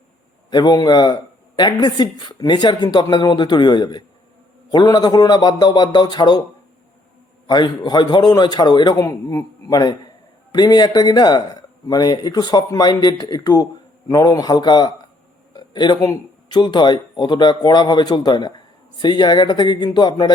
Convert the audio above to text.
এবং aggressive nature কিন্তু আপনাদের মধ্যে তৈরি হয়ে যাবে। হলো না তো হলো না, বাদ দাও বাদ দাও, ছাড়ো, হয় হয় ধরো নয় ছাড়ো, এরকম। মানে প্রেমে একটা কি না, মানে একটু সফট মাইন্ডেড, একটু নরম হালকা এরকম চলতে হয়, অতটা কড়াভাবে চলতে হয় না। সেই জায়গাটা থেকে কিন্তু আপনারা।